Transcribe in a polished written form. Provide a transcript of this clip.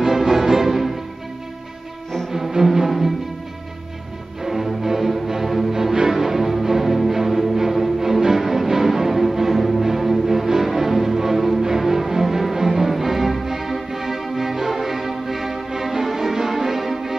(no speech)